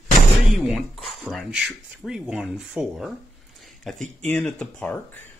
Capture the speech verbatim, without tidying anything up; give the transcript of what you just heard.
Three one Crunch three one four at the Inn at the Park.